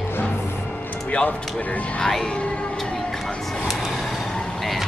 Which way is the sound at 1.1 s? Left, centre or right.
Left.